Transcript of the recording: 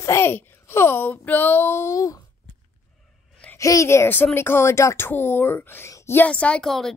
Cafe. Oh no. Hey there, somebody call a doctor. Yes, I called a